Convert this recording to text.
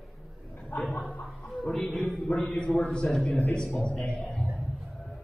Okay. What do you do? What do you do for work besides being a baseball dad?